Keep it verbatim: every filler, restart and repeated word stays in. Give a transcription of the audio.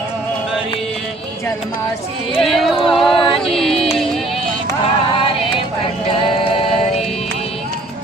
जन्माशी येऊनी Pare Pandhari.